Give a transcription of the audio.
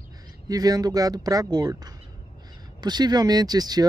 e vendo gado para gordo. Possivelmente este